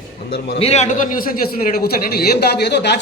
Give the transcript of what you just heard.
అందరు మన మీరే అడ్డుకొని న్యూసెన్స్ చేస్తున్నారు. ఇక్కడ కూర్చొని నేను ఏం దాది ఏదో దాచి.